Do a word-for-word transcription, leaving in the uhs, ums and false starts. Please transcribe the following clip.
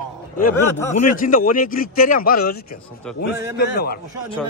Э, бул мунун ичинде он экиликтери ham бар өзүчө. Он үчтүктери да бар.